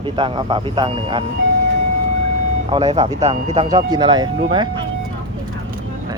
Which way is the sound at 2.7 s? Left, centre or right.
Centre.